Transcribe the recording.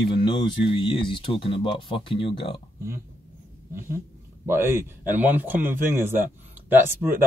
Even knows who he is. He's talking about fucking your girl. But hey, and one common thing is that that spirit that